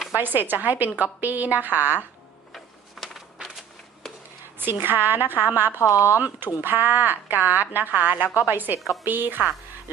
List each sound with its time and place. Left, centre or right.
0.2 s a woman's voice: right
3.0 s a sound: centre
4.8 s a woman's voice: right
5.8 s speech: left
6.1 s a woman's voice: right